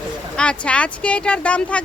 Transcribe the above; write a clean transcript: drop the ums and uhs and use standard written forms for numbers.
আচ্ছা, আজকে এটার দাম থাকবে।